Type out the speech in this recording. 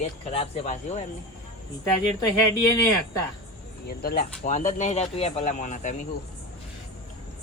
તબિયત ખરાબ છે પાછી હો એમની. પિતાજી તો હેડીએ નહીં હકતા. એ તો લે ફોન જ નહીં જતું યાર ભલા મોના, તમે શું.